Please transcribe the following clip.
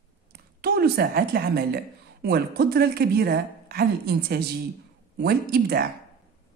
طول ساعات العمل والقدرة الكبيرة على الإنتاج والإبداع.